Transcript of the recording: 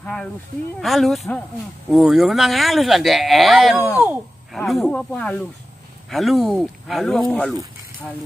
Halus iya. Halus. Heeh. Oh, ya memang halus lah, DN. Halu. Halu. Halu apa halus? Halu. Halu apa halu? Halu.